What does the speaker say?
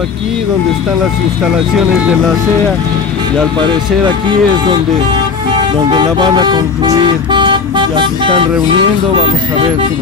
Aquí donde están las instalaciones de la CEA, y al parecer aquí es donde la van a concluir. Ya se están reuniendo, vamos a ver si